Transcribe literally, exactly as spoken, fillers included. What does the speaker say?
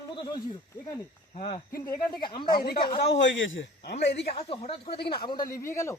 মতো জ্বলছিল এখানে। হ্যাঁ, কিন্তু এখান থেকে আমরা এদিকে উধাও হয়ে গিয়েছে। আমরা এদিকে আসো, হঠাৎ করে দেখি না আগুনটা লিভিয়ে গেল।